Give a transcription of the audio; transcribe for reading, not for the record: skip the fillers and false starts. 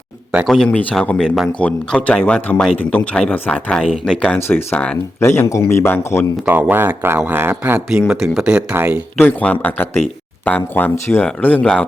แต่ก็ยังมีชาวเขมรบางคนเข้าใจว่าทำไมถึงต้องใช้ภาษาไทยในการสื่อสาร และยังคงมีบางคนต่อว่ากล่าวหาพาดพิงมาถึงประเทศไทย ด้วยความอคติ ตามความเชื่อเรื่องราว